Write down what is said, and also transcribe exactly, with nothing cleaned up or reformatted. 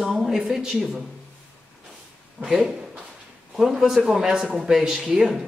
Efetiva, ok? Quando você começa com o pé esquerdo,